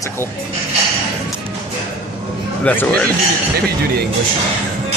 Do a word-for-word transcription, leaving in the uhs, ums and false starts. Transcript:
That's a word. Maybe you do need, maybe you do need English.